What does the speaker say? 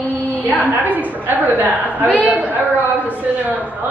Yeah, Abby takes forever to bath. I was forever. I was just sitting there like,